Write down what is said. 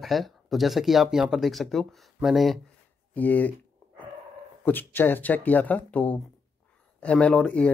है। तो जैसे कि आप यहाँ पर देख सकते हो, मैंने ये कुछ चेक किया था तो ML और